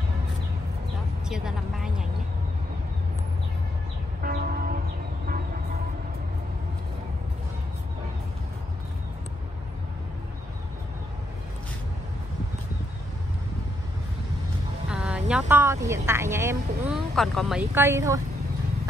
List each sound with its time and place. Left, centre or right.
1.3 s a sound: centre
4.2 s music: right
14.9 s speech: centre